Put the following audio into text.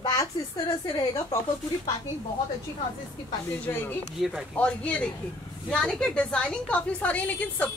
Bags इस तरह से रहेगा, प्रॉपर पूरी पैकिंग, बहुत अच्छी खासी इसकी पैकिंग रहेगी। ये पैकिंग। और ये देखिए, यानी कि डिजाइनिंग काफी सारी है, लेकिन सब।